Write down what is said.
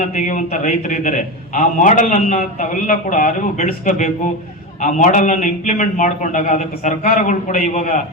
ತೆಗೆಯುವಂತ ರೈತರಿದ್ದಾರೆ. ಆ ಮಾಡೆಲ್ ಅನ್ನ ತಾವೆಲ್ಲ ಕೂಡ ಅರಿವು ಬೆಳೆಸ್ಕೋಬೇಕು. ಆ ಮಾಡೆಲ್ ಅನ್ನು ಇಂಪ್ಲಿಮೆಂಟ್ ಮಾಡ್ಕೊಂಡಾಗ ಅದಕ್ಕೆ ಸರ್ಕಾರಗಳು ಕೂಡ ಇವಾಗ.